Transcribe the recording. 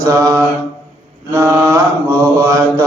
Namo